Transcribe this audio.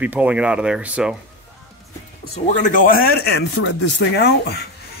Be pulling it out of there. So we're gonna go ahead and thread this thing out.